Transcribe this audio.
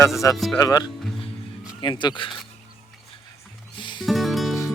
আছে সাবস্ক্রাইবার, কিন্তু।